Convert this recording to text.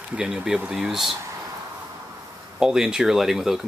Again, you'll be able to use all the interior lighting without